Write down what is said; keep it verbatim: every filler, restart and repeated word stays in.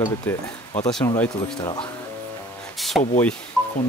べて私のライトときたらしょぼい。こん